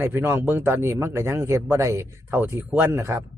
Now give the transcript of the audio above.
ให้พี่น้องเบิ่งตอนนี้มันก็ยังเฮ็ดบ่ได้เท่าที่ควรนะครับ